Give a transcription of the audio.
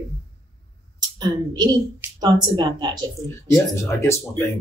Any thoughts about that, Jeffrey? Yeah, I guess one thing.